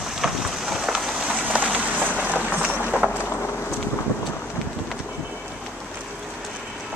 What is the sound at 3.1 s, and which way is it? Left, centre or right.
Boat, left.